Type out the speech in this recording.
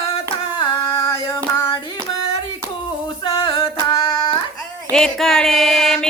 થાય, માડી મારી ખુશ થાય. એકડે.